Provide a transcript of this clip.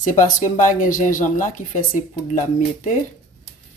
Se paske m pa gen jenjanm la ki fè se poud la m mete.